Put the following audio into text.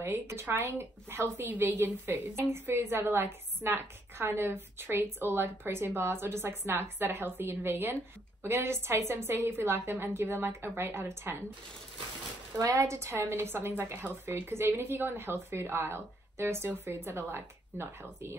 Week. We're trying healthy vegan foods. Foods that are like snack kind of treats or like protein bars or just like snacks that are healthy and vegan. We're gonna just taste them, see if we like them, and give them like a rate out of 10. The way I determine if something's like a health food, because even if you go in the health food aisle, there are still foods that are like not healthy.